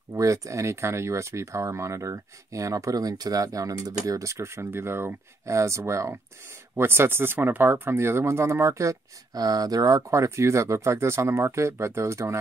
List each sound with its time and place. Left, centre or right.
0.1 s speech: right
9.4 s speech: right